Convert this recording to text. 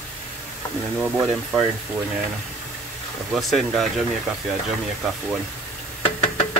You don't know about them foreign phone, you know. I've got send to Jamaica for a Jamaica phone.